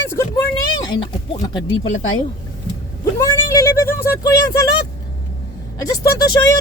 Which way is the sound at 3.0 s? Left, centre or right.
Centre.